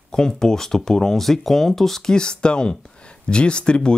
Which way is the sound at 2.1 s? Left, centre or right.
Centre.